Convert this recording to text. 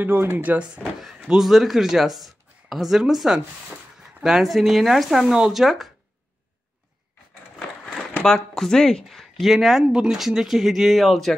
Oynayacağız. Buzları kıracağız. Hazır mısın? Ben seni yenersem ne olacak? Bak Kuzey, yenen bunun içindeki hediyeyi alacak.